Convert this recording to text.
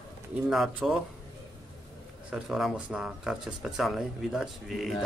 I Nacho. Sergio Ramos na karcie specjalnej. Widać? Widać.